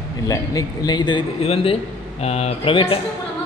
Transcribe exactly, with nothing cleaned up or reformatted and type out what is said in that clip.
இல்லை, இல்லை, இது இது வந்து ப்ரைவேட்டாக.